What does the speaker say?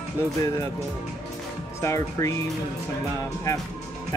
A little bit of sour cream and some